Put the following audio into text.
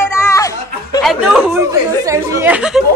É do Ruivo, não servia.